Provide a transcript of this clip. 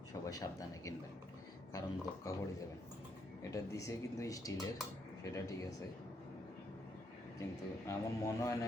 সবাই সাবধানে কিনবেন, কারণ দোক্কা পড়ে যাবেন। এটা দিছে কিন্তু স্টিলের, সেটা ঠিক আছে, কিন্তু আমার মনে হয় না।